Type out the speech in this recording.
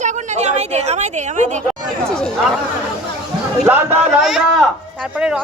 জগন্নাথ, আমায় দে, আমায় দে, আমায় দে। লালদা, লালদা। তারপরে।